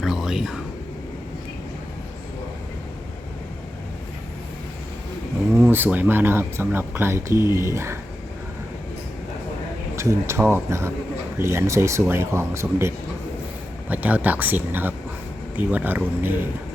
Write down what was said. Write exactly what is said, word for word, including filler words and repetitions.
ร้อย โอ้สวยมากนะครับสำหรับใครที่ ชื่นชอบนะครับ เหรียญสวยๆของสมเด็จ พระเจ้าตากสินนะครับ ที่วัดอรุณนี่